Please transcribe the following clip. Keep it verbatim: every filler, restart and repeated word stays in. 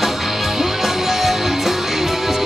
We're not ready to leave this.